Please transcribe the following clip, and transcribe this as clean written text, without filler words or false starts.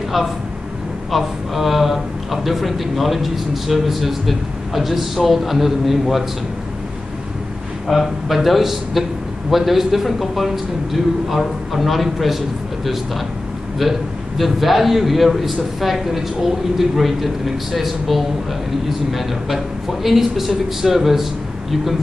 Of different technologies and services that are just sold under the name Watson. But what those different components can do are not impressive at this time. The value here is the fact that it's all integrated and accessible in an easy manner. But for any specific service, you can